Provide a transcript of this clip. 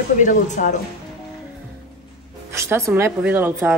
Lepo videla u Caru? Šta sam lepo videla u Caru?